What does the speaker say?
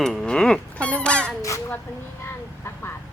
เพราะนึกว่าอันอยู่วัดเพิ่นมีงานตักบาตร